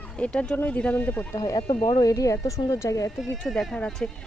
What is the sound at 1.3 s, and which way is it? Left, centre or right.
Speech, left.